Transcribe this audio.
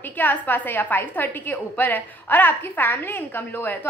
के आसपास है या 530 के ऊपर है और आपकी फैमिली इनकम लो है, तो।